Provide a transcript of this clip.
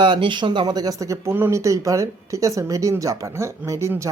নিঃসন্দেহে আমাদের কাছ থেকে পণ্য নিতেই পারেন, ঠিক আছে? মেড ইন জাপান, হ্যাঁ, মেড ইন।